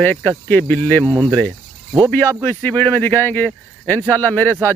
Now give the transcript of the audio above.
है कक्के बिल्ले मुंदरे, वो भी आपको इसी वीडियो में दिखाएंगे इंशाल्लाह। मेरे साथ।